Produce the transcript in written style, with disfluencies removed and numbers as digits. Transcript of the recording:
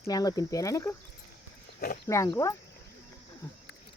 Mango తినిపోయానా నీకు? Mango.